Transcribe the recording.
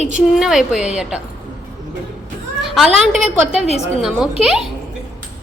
చిన్నవైపోయాయట. అలాంటివే కొత్తవి తీసుకుందాం. ఓకే.